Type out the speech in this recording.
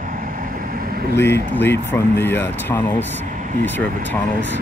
Lead from the tunnels, East River tunnels.